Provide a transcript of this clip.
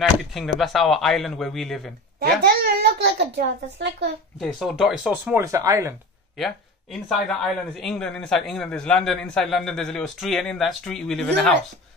United Kingdom. That's our island where we live in. That doesn't look like a dot. That's like a... Okay, so dot is so small, it's an island. Yeah? Inside that island is England. Inside England there's London. Inside London there's a little street, and in that street we live in a house.